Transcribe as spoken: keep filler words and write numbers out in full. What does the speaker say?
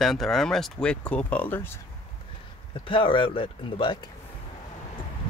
Center armrest with cup holders, a power outlet in the back.